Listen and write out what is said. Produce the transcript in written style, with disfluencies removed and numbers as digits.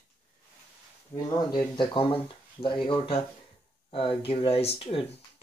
We know that the aorta give rise to